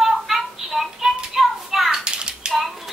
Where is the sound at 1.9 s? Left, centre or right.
Centre.